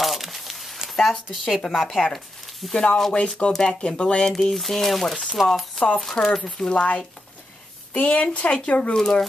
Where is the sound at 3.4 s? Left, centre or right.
Left.